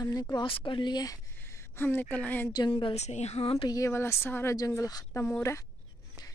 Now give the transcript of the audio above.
हमने क्रॉस कर लिया है, हम निकल आए हैं जंगल से। यहाँ पे ये वाला सारा जंगल ख़त्म हो रहा है।